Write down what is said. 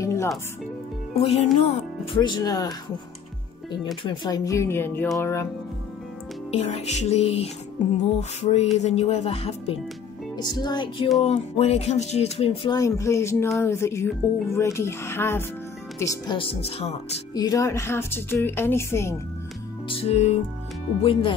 In love. Well, you're not a prisoner in your twin flame union. You're actually more free than you ever have been. It's like when it comes to your twin flame, please know that you already have this person's heart. You don't have to do anything to win their